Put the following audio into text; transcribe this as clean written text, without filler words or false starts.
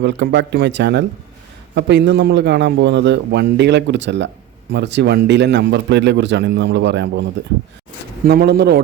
Welcome back to my channel. അപ്പോൾ ഇന്ന് നമ്മൾ കാണാൻ പോകുന്നത് വണ്ടികളെക്കുറിച്ചല്ല, മറിച്ച് വണ്ടിയിലെ നമ്പർ പ്ലേറ്റിനെ കുറിച്ചാണ് ഇന്ന് നമ്മൾ പറയാൻ പോകുന്നത്. നമ്മളൊന്ന് റോഡ്